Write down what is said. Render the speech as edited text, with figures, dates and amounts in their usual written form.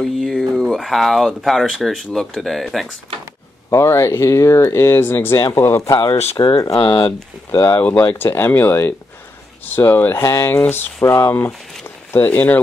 You how the Powderskirt should look today. Thanks. Alright, here is an example of a powder skirt that I would like to emulate. So it hangs from the inner